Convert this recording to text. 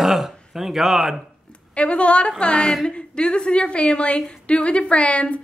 Thank God. It was a lot of fun. Do this with your family. Do it with your friends.